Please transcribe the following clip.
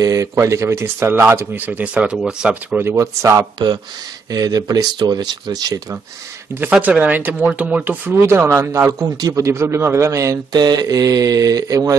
Quelli che avete installato, quindi se avete installato WhatsApp, quello di WhatsApp, del Play Store, eccetera eccetera. L'interfaccia è veramente molto molto fluida, non ha alcun tipo di problema veramente, e è una